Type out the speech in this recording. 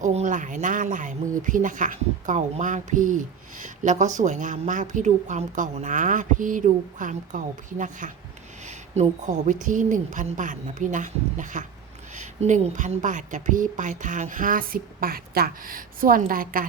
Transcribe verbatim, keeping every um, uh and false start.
องค์หลายหน้าหลายมือพี่นะคะ เก่ามากพี่ แล้วก็สวยงามมากพี่ดูความเก่านะ พี่ดูความเก่าพี่นะคะ หนูขอไว้ที่ หนึ่งพัน บาทนะพี่นะนะคะ หนึ่งพัน บาทจ้ะพี่ปลายทาง ห้าสิบ บาทจ้ะส่วนรายการ